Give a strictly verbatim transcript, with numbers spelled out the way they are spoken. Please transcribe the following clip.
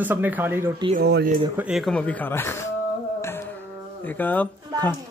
सबने खा ली रोटी और ये देखो एक हम अभी खा रहा है, एक आप खा।